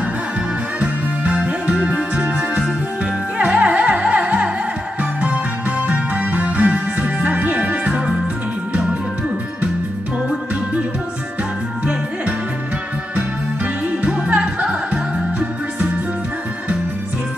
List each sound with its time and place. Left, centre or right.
0.7 s music: right
14.0 s music: right